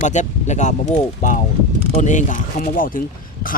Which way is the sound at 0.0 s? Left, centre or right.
Left.